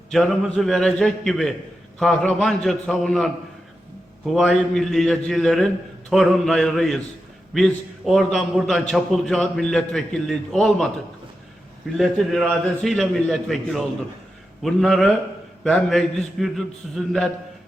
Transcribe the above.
Canımızı verecek gibi kahramanca savunan Kuvayi Milliyecilerin torunlarıyız. Biz oradan buradan çapulcu milletvekili olmadık. Milletin iradesiyle milletvekili olduk. Bunları ben meclis kürsüsünden